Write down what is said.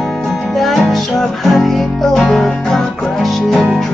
Like a sharp hot heat of a car crash in a